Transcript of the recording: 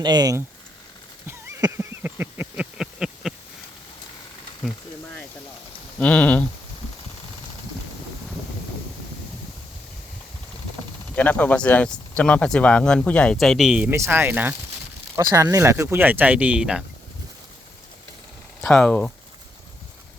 เอง ซื้อมาให้ตลอด จักหน่อยเพิ่นว่าสิ จักหน่อยเพิ่นสิว่าเงินผู้ใหญ่ใจดี ไม่ใช่นะ ก็ฉันนี่แหละคือผู้ใหญ่ใจดีน่ะเธอ